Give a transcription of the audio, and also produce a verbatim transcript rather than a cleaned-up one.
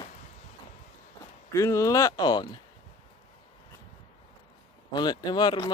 Kyllä on. Olette varmaan.